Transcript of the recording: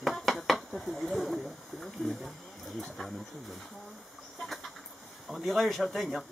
On dirait les châtaignes. Hein.